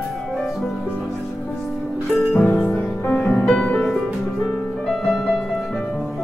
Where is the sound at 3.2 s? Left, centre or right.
Centre.